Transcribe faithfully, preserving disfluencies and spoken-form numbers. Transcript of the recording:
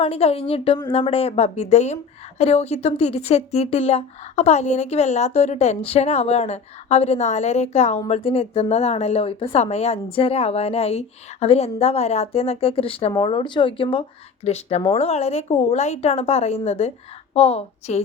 മണി കഴിഞ്ഞിട്ടും നമ്മുടെ ബബിതയും രോഹിത്തും തിരിച്ചെത്തിയിട്ടില്ല. അപ്പോൾ അലീനയ്ക്ക് വല്ലാത്തൊരു ടെൻഷൻ ആവുകയാണ്. അവർ നാലരയൊക്കെ ആവുമ്പോഴത്തേന് എത്തുന്നതാണല്ലോ, ഇപ്പോൾ സമയം അഞ്ചര ആവാനായി, അവരെന്താ വരാത്തതെന്നൊക്കെ കൃഷ്ണമോളോട് ചോദിക്കുമ്പോൾ കൃഷ്ണമോൾ വളരെ കൂളായിട്ടാണ് പറയുന്നത്. ഓ ചേച്ചി.